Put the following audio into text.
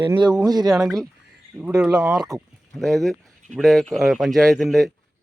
എന്റെ ഊഹം ശരിയാണെങ്കിൽ ഇവിടെയുള്ള ആർക്കും, അതായത് ഇവിടെ പഞ്ചായത്തിന്റെ